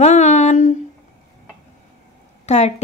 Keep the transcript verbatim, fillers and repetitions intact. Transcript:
One, thirty.